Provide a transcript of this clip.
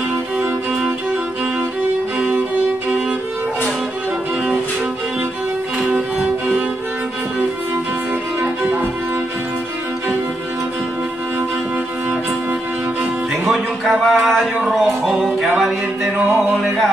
Tengo yo un caballo rojo que a valiente no le gana.